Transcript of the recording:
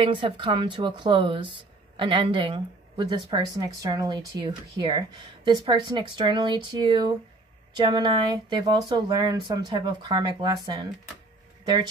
Things have come to a close, an ending with this person externally to you here. This person externally to you, Gemini, they've also learned some type of karmic lesson. They're